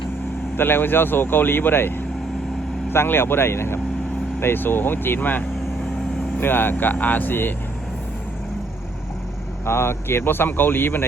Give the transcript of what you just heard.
แต่แล้วว่าสิเอาโซ่เกาหลีบ่ได้ สั่งแล้วบ่ได้นะครับ ได้โซ่ของจีนมา เนื้อกะอาจสิเกรดบ่ส่ำเกาหลีปานใด